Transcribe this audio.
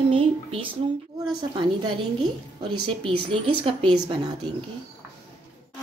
मैं पीस लूँगी। थोड़ा सा पानी डालेंगे और इसे पीस लेंगे, इसका पेस्ट बना देंगे।